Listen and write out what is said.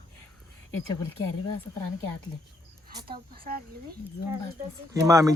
याच्या carry bag असत आणि की आतले. ही मामी.